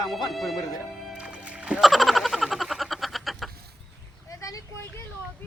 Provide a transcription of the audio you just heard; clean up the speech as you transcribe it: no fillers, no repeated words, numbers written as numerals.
Mo fan pur mur de. এ জানি কই গেল।